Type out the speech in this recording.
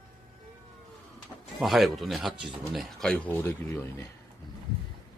まあ、早いことね、ハッチーズもね、解放できるようにね。